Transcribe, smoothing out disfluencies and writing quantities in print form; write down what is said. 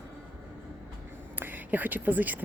Я хочу позичити.